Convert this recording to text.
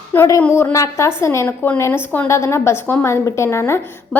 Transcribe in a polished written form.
ನೋಡಿರಿ, 3-4 ತಾಸು ನೆನೆಸ್ಕೊಂಡು ಅದನ್ನು ಬಸ್ಕೊಂಬಂದ್ಬಿಟ್ಟೆ ನಾನು.